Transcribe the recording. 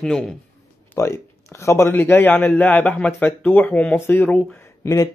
نوم. طيب الخبر اللي جاي عن اللاعب أحمد فتوح ومصيره من.